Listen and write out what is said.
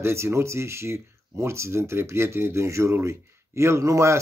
Deținuții și mulți dintre prietenii din jurul lui. El nu mai